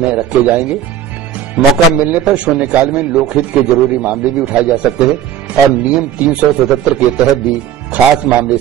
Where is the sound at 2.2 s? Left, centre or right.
Centre.